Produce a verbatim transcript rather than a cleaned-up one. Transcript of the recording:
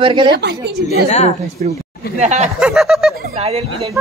नारियल की।